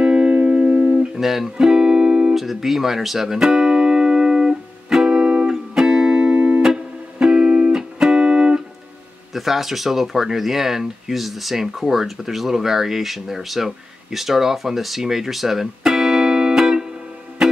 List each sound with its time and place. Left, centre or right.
0.0 s music: right
1.2 s music: centre
1.6 s music: centre
2.3 s music: centre
6.3 s music: right
6.6 s music: centre
9.3 s speech: centre
17.4 s music: centre